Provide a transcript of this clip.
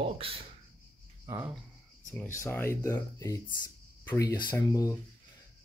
Box. It's on the side, it's pre-assembled.